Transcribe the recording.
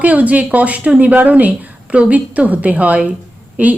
যে কষ্ট নিবারণে প্রবৃত্ত হতে হয়। এই।